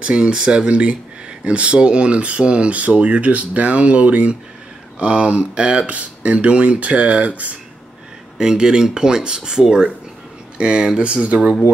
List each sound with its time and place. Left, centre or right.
0.0 s speech: right
5.9 s speech: right
8.4 s speech: centre